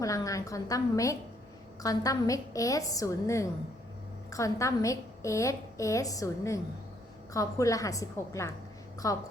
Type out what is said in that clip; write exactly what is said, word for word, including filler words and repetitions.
พลังงานคอนตัมเมกคอนตัมเมก S ศูนย์หนึ่ง คอนตัมเมก S S ศูนย์หนึ่ง ขอบคุณรหัส สิบหก หลัก ขอบ